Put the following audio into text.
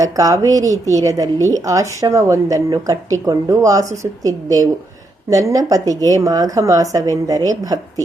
ಕಾವೇರಿ ತೀರದಲ್ಲಿ ಆಶ್ರಮವೊಂದನ್ನು ಕಟ್ಟಿಕೊಂಡು ವಾಸಿಸುತ್ತಿದ್ದೆವು. ನನ್ನ ಪತಿಗೆ ಮಾಘಮಾಸವೆಂದರೆ ಭಕ್ತಿ.